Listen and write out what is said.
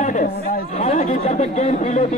हालांकि जब तक गेंद फील्ड होती।